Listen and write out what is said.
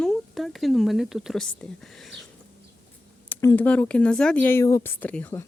Ну, так він у мене тут росте. 2 роки назад я його обстригла.